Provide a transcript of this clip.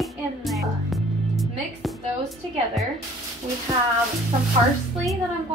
In there. Mix those together. We have some parsley that I'm